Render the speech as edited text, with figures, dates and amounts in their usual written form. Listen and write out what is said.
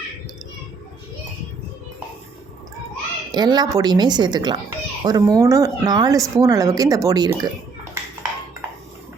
எல்லா பொடியுமே சேர்த்துக்கலாம். ஒரு 3-4 ஸ்பூன் அளவுக்கு இந்த பொடி இருக்குது.